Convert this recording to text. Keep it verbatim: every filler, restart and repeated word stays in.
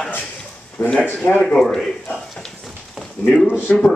The next category, New Super.